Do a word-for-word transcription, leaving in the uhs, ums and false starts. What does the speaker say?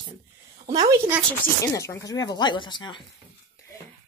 Well, now we can actually see in this room because we have a light with us now.